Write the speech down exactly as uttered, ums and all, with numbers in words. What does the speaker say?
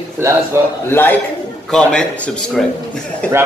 Salamat po. Like, comment, subscribe.